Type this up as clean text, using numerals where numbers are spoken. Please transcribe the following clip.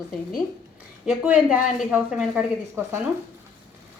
చూసేయండి. ఎక్కువ ఏం తేనండి, అవసరమైన కాడికి తీసుకొస్తాను.